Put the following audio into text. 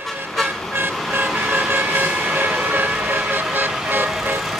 (no speech)